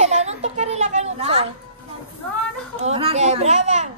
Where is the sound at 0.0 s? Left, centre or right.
Centre.